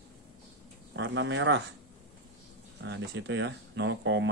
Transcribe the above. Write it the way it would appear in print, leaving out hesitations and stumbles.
Warna merah. Nah, di situ ya, 0,5.